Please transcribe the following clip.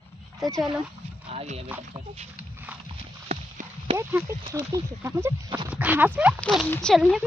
तो चलो। आ गया बेटा। यार यहाँ पे खेती खेत है, मुझे घास में चलने।